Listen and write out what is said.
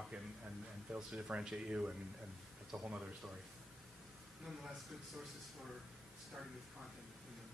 And fails to differentiate you, and that's a whole other story. Nonetheless, good sources for starting with content.